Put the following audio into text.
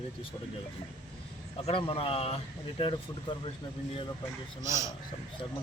తీసుకోవడం జరుగుతుంది. అక్కడ మన retired food corporation of ఇండియాలో పనిచేస్తున్న శర్మ.